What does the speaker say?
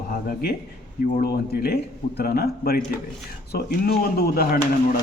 ಹಾಗಾಗಿ 7 ಅಂತೇಳಿ ಉತ್ತರನ ಬರಿತೇವೆ. ಸೊ ಇನ್ನೂ ಒಂದು ಉದಾಹರಣೆನ ನೋಡೋದು.